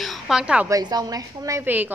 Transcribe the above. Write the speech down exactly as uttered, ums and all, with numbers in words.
Hoàng thảo vảy rồng này, hôm nay về có.